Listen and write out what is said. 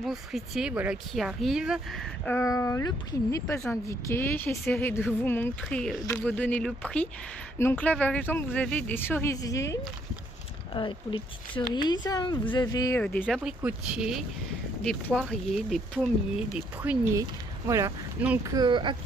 Fruitier, voilà, qui arrive. Le prix n'est pas indiqué. J'essaierai de vous montrer, de vous donner le prix. Donc là, par exemple, vous avez des cerisiers pour les petites cerises. Vous avez des abricotiers, des poiriers, des pommiers, des pruniers. Voilà. Donc